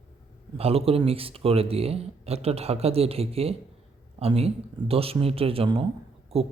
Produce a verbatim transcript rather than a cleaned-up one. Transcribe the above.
ভালো করে মিক্সড করে দিয়ে একটা ঢাকা দিয়ে ঢেকে আমি দশ মিনিটের জন্য কুক।